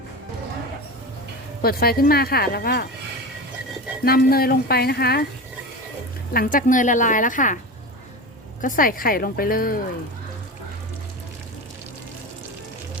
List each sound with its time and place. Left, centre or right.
1.6 s speech: left
4.0 s speech: left
6.3 s speech: left
8.6 s speech: left